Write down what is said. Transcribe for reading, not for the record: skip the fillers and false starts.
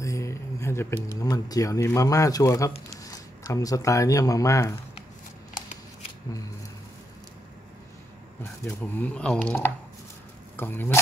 นี่น่าจะเป็นน้ำมันเจียวนี่มาม่าชัวร์ครับ ทำสไตล์เนี่ยมาม่า เดี๋ยวผมเอา กล่องนี้มา